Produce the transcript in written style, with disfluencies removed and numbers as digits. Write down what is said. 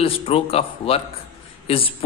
Stroke of work, his.